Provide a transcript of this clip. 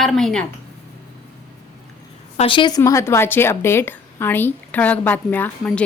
4 महिन्यात. असेच महत्त्वाचे अपडेट आणि ठळक बातम्या म्हणजे.